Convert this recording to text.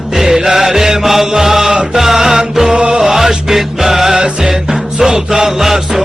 Dilerim Allah'tan bu aşk bitmesin. Sultanlar.